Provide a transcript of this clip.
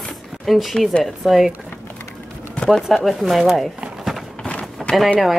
And Cheez-Its. Like, what's up with my life? And I know I